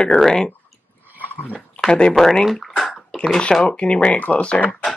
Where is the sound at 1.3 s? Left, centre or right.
Left.